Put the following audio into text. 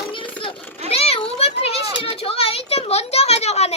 네, 오버 피니시로 저가 1점 먼저 가져가네요.